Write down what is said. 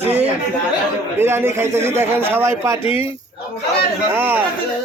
বিরিয়ানি খাইতেছি, দেখেন সবাই পার্টি। হ্যাঁ।